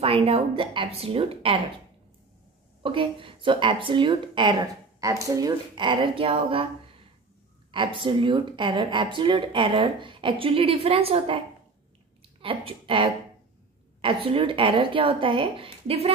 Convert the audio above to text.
Find out the absolute error. Okay, so absolute error क्या होगा? Absolute error actually difference होता है। Absolute error क्या होता है? डिफरेंस।